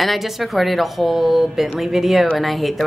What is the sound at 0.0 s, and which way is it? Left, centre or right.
Speech, centre.